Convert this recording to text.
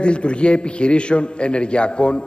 Τη λειτουργία επιχειρήσεων ενεργειακών.